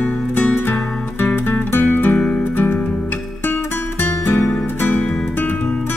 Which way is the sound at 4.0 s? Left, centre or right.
Left.